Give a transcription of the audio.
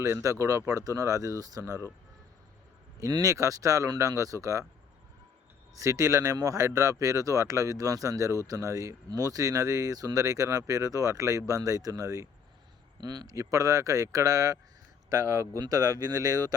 ఎంత గొడవ పడుతున్నారో అది చూస్తున్నారు. ఇన్ని కష్టాలు ఉండంగా సుఖ సిటీలనేమో హైడ్రా పేరుతో అట్లా విధ్వంసం జరుగుతున్నది. మూసీ నది సుందరీకరణ పేరుతో అట్లా ఇబ్బంది అవుతున్నది. ఇప్పటిదాకా ఎక్కడ గుంత తవ్వింది లేదు.